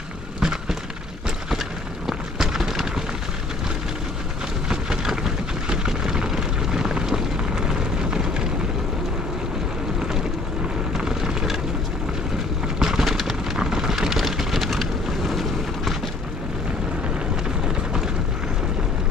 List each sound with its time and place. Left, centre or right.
0.4 s a sound: centre
2.0 s a sound: centre
4.6 s vehicle: centre
10.9 s vehicle: centre
12.7 s vehicle: centre
13.0 s vehicle: centre